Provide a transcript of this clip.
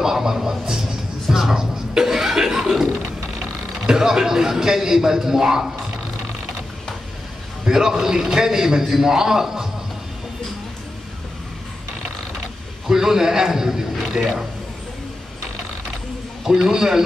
مرات. اسمعوا، برغم كلمة معاق، برغم كلمة معاق، كلنا أهل للإبداع، كلنا.